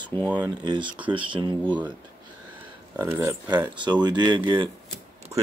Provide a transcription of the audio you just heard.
One is Christian Wood out of that pack. So we did get